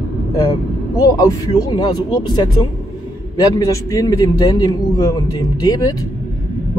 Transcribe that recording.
Uraufführung, ne, also Urbesetzung, werden wir das spielen mit dem Dan, dem Uwe und dem David.